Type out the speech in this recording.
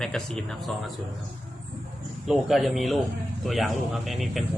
Magazine ครับซองกระสุนครับ ลูกก็จะมีลูกตัวอย่างลูกครับนี่เป็นหั